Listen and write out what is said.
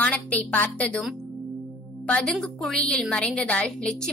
வானத்தை பார்த்ததும் பதுங்கு குழியில் மறைந்ததால்.